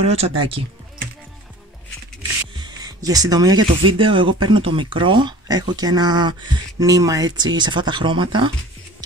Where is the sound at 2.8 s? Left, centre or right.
Centre.